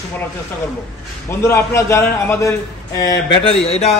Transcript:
বলার চেষ্টা করব। বন্ধুরা, আপনারা জানেন আমাদের ব্যাটারি, এটা।